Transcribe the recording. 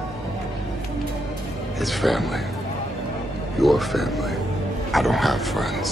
It's family. Your family. I don't have friends.